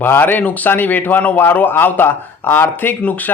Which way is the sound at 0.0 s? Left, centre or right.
Left.